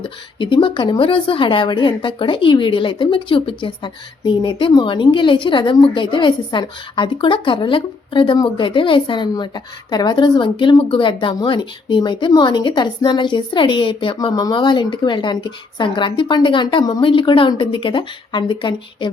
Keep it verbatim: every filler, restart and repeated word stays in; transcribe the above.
ఇది మా కనుమ రోజు హడావడి అంతా కూడా ఈ వీడియోలో అయితే మీకు చూపించేస్తాను. నేనైతే మార్నింగే లేచి రథం ముగ్గు అయితే వేసేసాను. అది కూడా కర్రల రథం ముగ్గు అయితే వేసాను అనమాట. తర్వాత రోజు వంకిల ముగ్గు వేద్దాము అని మేమైతే మార్నింగే తలస్నానాలు చేసి రెడీ అయిపోయాం మా అమ్మమ్మ వాళ్ళ ఇంటికి వెళ్ళడానికి. సంక్రాంతి పండుగ అంటే అమ్మమ్మ ఇల్లు కూడా ఉంటుంది కదా, అందుకని.